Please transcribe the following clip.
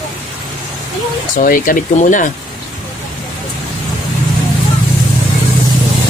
So, ikabit ko muna.